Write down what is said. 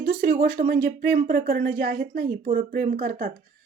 दुसरी गोष्ट म्हणजे प्रेम प्रकरणं जी आहेत ना, ही पोरं प्रेम करतात.